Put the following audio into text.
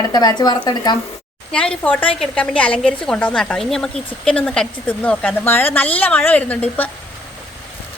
അടുത്ത ബാച്ച് വറുത്തെടുക്കാം. ഞാനൊരു ഫോട്ടോ ഒക്കെ എടുക്കാൻ വേണ്ടി അലങ്കരിച്ച് കൊണ്ടുവന്ന കേട്ടോ. ഇനി നമുക്ക് ഈ ചിക്കൻ ഒന്ന് കടിച്ച് തിന്ന് നോക്കാം. മഴ, നല്ല മഴ വരുന്നുണ്ട് ഇപ്പൊ.